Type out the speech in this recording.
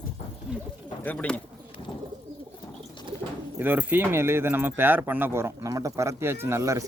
எப்படிங்க? இது ஒரு ஃபீமேலு. இதை நம்ம பேர் பண்ண போகிறோம். நம்மகிட்ட பரத்தியாச்சு நல்ல.